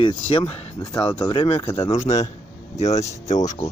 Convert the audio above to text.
Привет всем! Настало то время, когда нужно делать ТОшку.